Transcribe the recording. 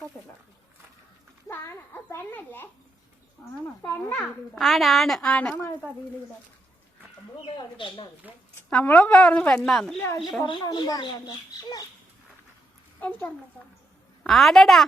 പറ്റില്ല. പെണ്ണല്ലേ? ആണോ? ആണ് ആണ് ആണ്. നമ്മളും പറഞ്ഞു പെണ്ണാന്ന്. ഇല്ല, അതിന് പുറം കാണുമ്പോ അറിയാലോ. ആടടാ.